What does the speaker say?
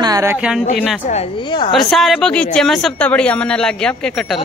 बना रखे आंटी ने। पर सारे बगीचे में सबसे बढ़िया मन्ने लग गया आपके कटहल।